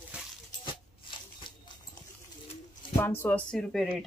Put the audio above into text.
580 रुपये रेट।